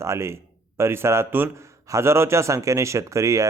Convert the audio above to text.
आले. परिसरातून हजारोच्या संख्येने शेतकरी या.